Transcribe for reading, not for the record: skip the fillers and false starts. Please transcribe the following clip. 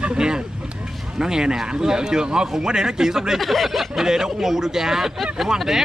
Nghe. Nó nghe nè, anh có vợ chưa? Thôi khùng quá đi, nói chuyện xong đi. Đi đâu có ngu đâu cha. Em muốn ăn tiền.